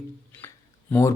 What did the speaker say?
More.